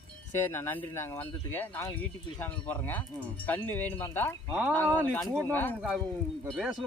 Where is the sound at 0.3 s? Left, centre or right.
Centre.